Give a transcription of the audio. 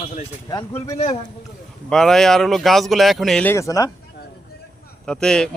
বাড়াই আর হলো গাছগুলো এখন এলে গেছে না, তাতে।